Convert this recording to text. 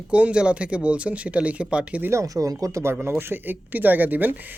কোন জেলা থেকে বলছেন সেটা লিখে পাঠিয়ে দিলে অংশগ্রহণ করতে পারবেন। অবশ্যই একটি জায়গা দিবেন।